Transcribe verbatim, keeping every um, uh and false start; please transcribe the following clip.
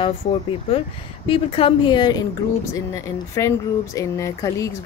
Four people. People come here in groups, in in friend groups, in uh, colleagues.